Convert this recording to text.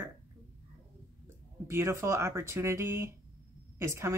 Beautiful opportunity is coming.